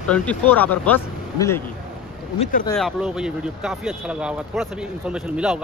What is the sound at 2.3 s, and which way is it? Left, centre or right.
Speech, centre.